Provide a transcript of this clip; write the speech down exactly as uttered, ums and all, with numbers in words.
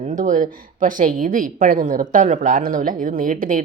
എന്ത് പക്ഷേ ഇത് ഇപ്പോഴങ്ങ് നിർത്താനുള്ള പ്ലാനൊന്നുമില്ല. ഇത് നീട്ടി നീട്ടി.